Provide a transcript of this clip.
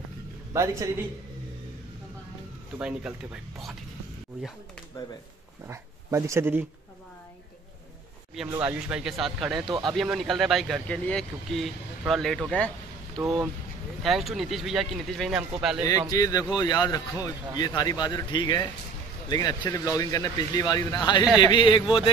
Bye दीक्षा दीदी। तो भाई निकलते भाई, बहुत ही भैया bye bye bye bye दीक्षा दीदी। अभी हम लोग आयुष भाई के साथ खड़े हैं, तो अभी हम लोग निकल रहे हैं भाई घर के लिए क्योंकि थोड़ा लेट हो गए हैं। तो thanks to Nitish भैया कि नीतीश भाई ने हमको पहले एक चीज़ देखो याद रखो, ये सारी बातें तो ठीक है लेकिन अच्छे से ब्लॉगिंग करना। पिछली बार इतना ये भी एक वो थे।